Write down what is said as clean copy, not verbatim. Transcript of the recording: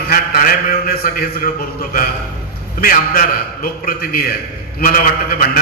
ह्या टाळ्या मिळवण्यासाठी हे सगळं बोलतो का? तुम्ही आमदार आहात, लोकप्रतिनिधी आहे, तुम्हाला वाटतं का भंडारा?